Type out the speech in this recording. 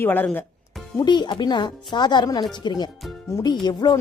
வளருங்க. முடி அப்படின்னா சாதாரணமா நினைச்சுக்கிறீங்க. முடி எவ்வளோ